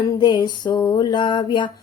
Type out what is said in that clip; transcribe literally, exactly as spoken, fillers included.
સંદેશો લાવ્યા.